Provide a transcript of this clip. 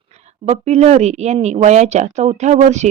बप्पी लहरी यांनी वयाच्या चौथ्या वर्षी.